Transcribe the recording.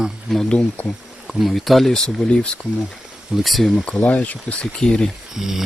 На думку кому Віталію Соболівському, Олексію Миколаївичу Посікірі. І